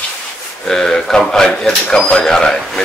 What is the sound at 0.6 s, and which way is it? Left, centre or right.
Speech, centre.